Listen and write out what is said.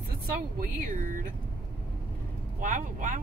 It's so weird. Why?